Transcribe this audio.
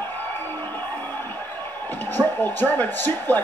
Triple German suplex.